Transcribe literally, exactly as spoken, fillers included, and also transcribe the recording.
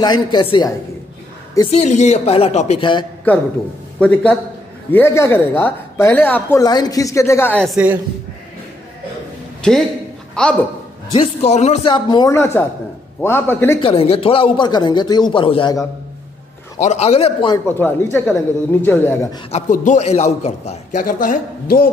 Line कैसे आएगी, इसीलिए यह पहला टॉपिक है कर्व टूल। कोई दिक्कत? ये क्या करेगा, पहले आपको लाइन खींच के देगा ऐसे, ठीक। अब जिस कॉर्नर से आप मोड़ना चाहते हैं वहां पर क्लिक करेंगे, थोड़ा ऊपर करेंगे तो ये ऊपर हो जाएगा, और अगले पॉइंट पर थोड़ा नीचे करेंगे तो नीचे हो जाएगा। आपको दो अलाउ करता है, क्या करता है, दो।